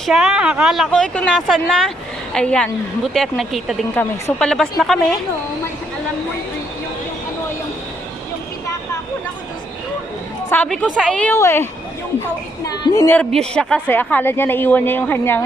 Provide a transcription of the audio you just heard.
Siya. Akala ko eh kung nasan na. Ayan, buti at nagkita din kami. So palabas na kami. Ano, may, alam mo, yung pitaka ko, naku, Diyos ko. Sabi ko sa iyo eh. Yung pawit na. Ninervyos siya kasi akala niya naiwan niya yung kanyang.